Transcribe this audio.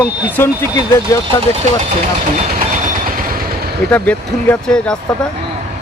এবং পিছন থেকে যে জোরটা দেখতে পাচ্ছেন আপনি, এটা বেতফুল গেছে রাস্তাটা।